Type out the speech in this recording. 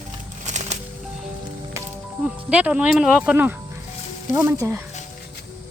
เด็ดเอาหน่วยมันออกก่อนเนาะ เดี๋ยวมันจะ